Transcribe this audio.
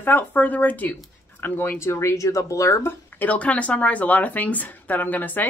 Without further ado, I'm going to read you the blurb. It'll kind of summarize a lot of things that I'm going to say.